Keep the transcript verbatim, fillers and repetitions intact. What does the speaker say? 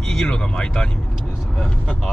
이 길로 나 많이 다닙니다. 그래서.